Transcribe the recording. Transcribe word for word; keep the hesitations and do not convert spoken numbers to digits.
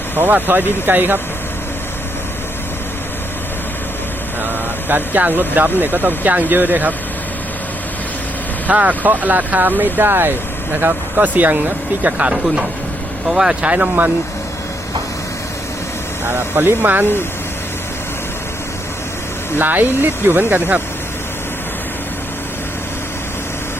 เพราะว่าทอยดินไกลครับ การจ้างรถดำเนี่ยก็ต้องจ้างเยอะด้วยครับ ถ้าเคาะราคาไม่ได้นะครับ ก็เสี่ยงนะที่จะขาดทุน เพราะว่าใช้น้ำมัน ปริมาณ หลายลิตรอยู่เหมือนกันครับ